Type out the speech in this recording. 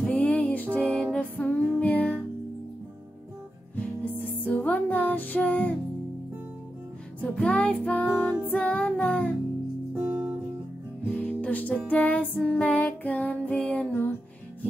Wir hier stehen dürfen, ja. Es ist so wunderschön, so greifbar und so nah. Doch stattdessen meckern wir nur.